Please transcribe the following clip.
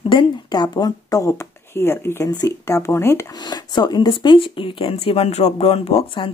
Then tap on top. Here you can see, tap on it. So in this page you can see one drop down box and